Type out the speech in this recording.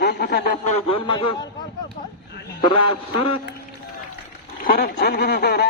झेलची संधी असणारे झेल मागे राज सुरेश, सुरेश झेल घेऊन.